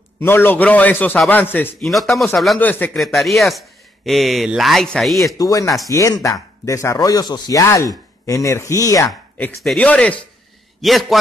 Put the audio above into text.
No logró esos avances. Y no estamos hablando de secretarías lights ahí, estuvo en Hacienda, Desarrollo Social, Energía, Exteriores. Y es cuando